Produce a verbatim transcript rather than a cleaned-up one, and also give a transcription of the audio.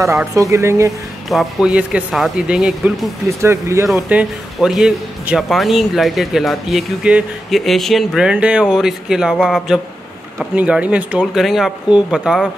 आठ सौ के लेंगे तो आपको ये इसके साथ ही देंगे। बिल्कुल क्लिस्टर क्लियर होते हैं और ये जापानी लाइटें कहलाती है क्योंकि ये एशियन ब्रांड है। और इसके अलावा आप जब अपनी गाड़ी में इंस्टॉल करेंगे आपको बता।